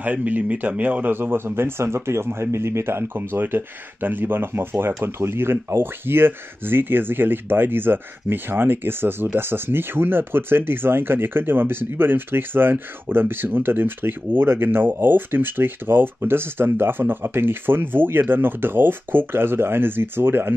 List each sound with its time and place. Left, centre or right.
0.0 s speech: right